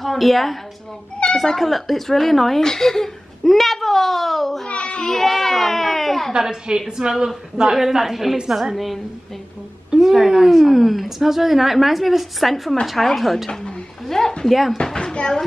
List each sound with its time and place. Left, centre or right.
0.0 s a child's voice: centre
4.6 s a sound: left
5.0 s speech: centre
6.3 s a woman's voice: centre
9.9 s a woman's voice: centre
14.0 s speech: centre
14.4 s speech: centre
14.8 s speech: centre